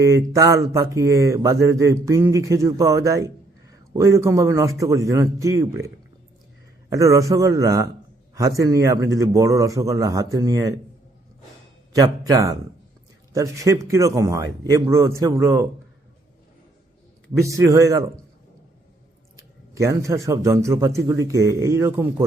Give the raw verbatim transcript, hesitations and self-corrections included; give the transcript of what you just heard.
তাল পাকিয়ে বাজারে যে পিন্ডি খেজুর পাওয়া যায়, ওই রকমভাবে নষ্ট করে দিচ্ছে না চিপড়ে। একটা রসগোল্লা হাতে নিয়ে আপনি যদি বড় রসগোল্লা হাতে নিয়ে চাপটান, তার শেপ কীরকম হয়? এবড়ো থেবড়ো বিশ্রী হয়ে গেল। ক্যান্সার সব যন্ত্রপাতিগুলিকে এইরকম করে।